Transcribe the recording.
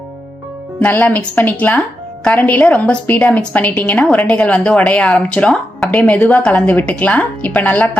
நல்லா மிக்ஸ் பண்ணிக்கலாம். கரண்டியில் ரொம்ப ஸ்பீடாக மிக்ஸ் பண்ணிட்டீங்கன்னா உருண்டைகள் வந்து உடைய ஆரம்பிச்சிரும். அப்படியே மெதுவாக கலந்து விட்டுக்கலாம். இப்போ நல்லா